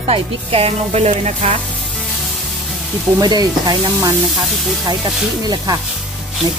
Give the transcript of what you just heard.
ใส่พริกแกงลงไปเลยนะคะ พี่ปูไม่ได้ใช้น้ำมันนะคะพี่ปูใช้กะทินี่แหละค่ะ ใน